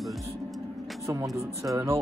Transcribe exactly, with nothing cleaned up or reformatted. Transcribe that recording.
Someone doesn't turn up.